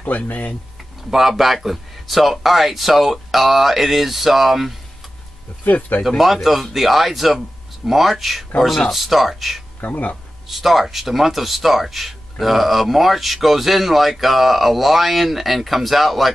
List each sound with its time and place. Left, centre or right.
0.0 s speech: left
1.1 s speech: centre
5.7 s speech: left
6.0 s speech: centre
8.5 s speech: centre
8.9 s speech: centre
9.8 s speech: left
10.5 s speech: centre